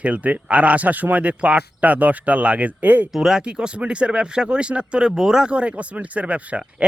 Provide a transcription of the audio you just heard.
খেলতে, আর আসার সময় দেখবো 8টা 10টা লাগেজ। এই তোরা কি কসমেটিক্সের ব্যবসা করিস না তোরে বোরা করে কসমেটিক্সের ব্যবসা?